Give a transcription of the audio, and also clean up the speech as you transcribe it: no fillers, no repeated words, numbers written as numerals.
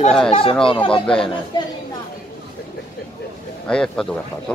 Se no non va bene. Ma che ha fatto? Che ha fatto?